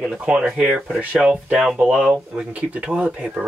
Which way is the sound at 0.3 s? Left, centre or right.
Centre.